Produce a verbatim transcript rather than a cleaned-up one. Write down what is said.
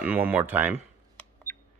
One more time.